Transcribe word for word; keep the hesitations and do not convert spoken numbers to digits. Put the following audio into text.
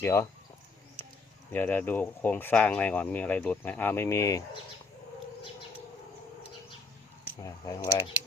เดี๋ยว เดี๋ยวจะดูโครงสร้างในก่อนมีอะไรหลุดไหมอ้าวไม่มี อ่าใส่ลงไป